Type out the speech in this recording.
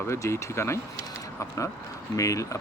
হবে যেই ঠিকানায় আপনার মেইল।